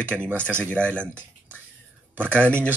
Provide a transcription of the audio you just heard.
Que animaste a seguir adelante. Por cada niño.